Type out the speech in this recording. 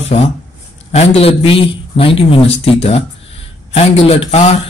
Alpha, angle at B 90 minus theta, angle at R.